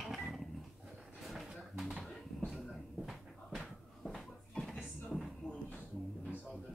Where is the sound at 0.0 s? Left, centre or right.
Centre.